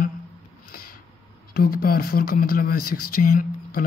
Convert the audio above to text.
2 की पावर 4 का मतलब है 16।